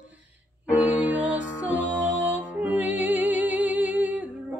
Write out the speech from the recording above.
Io soffrirò.